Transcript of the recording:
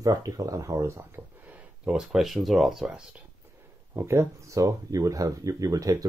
Vertical and horizontal. Those questions are also asked. Okay, so you will take the